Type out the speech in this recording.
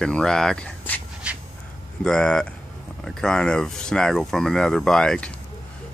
Rack that I kind of snaggled from another bike.